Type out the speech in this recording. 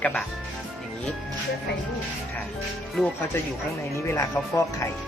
กระบะอย่างนี้ ค่ะ ลูกเขาจะอยู่ข้างในนี้เวลาเขาฟอกไข่